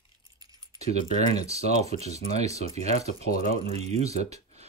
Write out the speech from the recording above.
to the bearing itself, which is nice. So if you have to pull it out and reuse it,